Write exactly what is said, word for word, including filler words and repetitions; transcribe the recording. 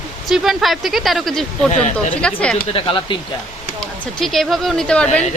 Three point five থেকে তেরো KG পর্যন্ত, ঠিক আছে? পর্যন্ত। এটা কালার তিনটা। আচ্ছা, ঠিক এইভাবেও নিতে পারবেন। হ্যাঁ।